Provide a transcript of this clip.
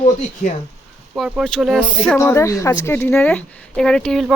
পরপর চলে আসছে আমাদের আজকে ডিনারে। এখানে টেবিল।